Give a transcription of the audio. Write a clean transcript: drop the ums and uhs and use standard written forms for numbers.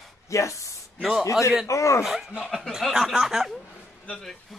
Yes! You did No, again. it. No. That's right.